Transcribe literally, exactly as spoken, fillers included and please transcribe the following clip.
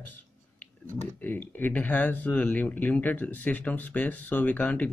It has limited system space, so we can't.